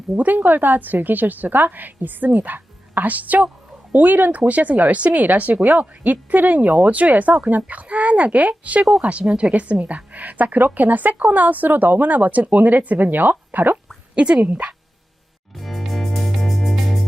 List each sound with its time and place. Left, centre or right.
0.2 s speech: right
9.5 s speech: right
14.2 s speech: right
15.5 s music: centre